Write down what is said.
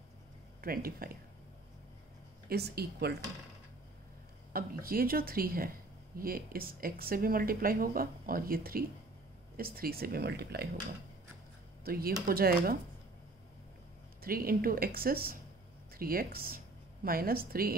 25 is equal to, अब ये जो 3 है ये इस x से भी मल्टीप्लाई होगा और ये 3 इस 3 से भी मल्टीप्लाई होगा, तो ये हो जाएगा 3 into x is 3x minus 3।